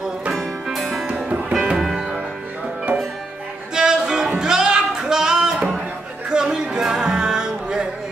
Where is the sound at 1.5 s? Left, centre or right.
Centre.